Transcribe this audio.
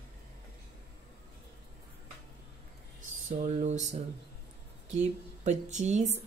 Solution कि 25।